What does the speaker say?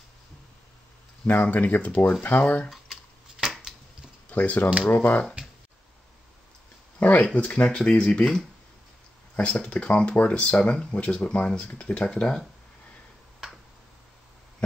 Now I'm going to give the board power, place it on the robot. Alright, let's connect to the EasyB. I selected the COM port as 7, which is what mine is detected at. Now